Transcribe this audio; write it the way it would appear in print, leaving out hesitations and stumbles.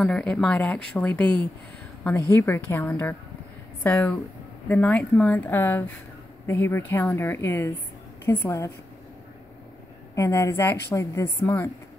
It might actually be on the Hebrew calendar. So the ninth month of the Hebrew calendar is Kislev, and that is actually this month.